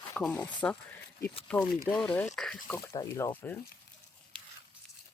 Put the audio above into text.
Komosa i pomidorek koktajlowy.